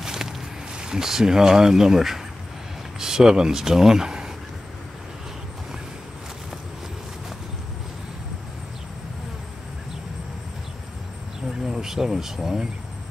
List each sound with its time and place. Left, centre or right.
0.0 s a sound: centre
0.7 s speech: centre
11.6 s speech: centre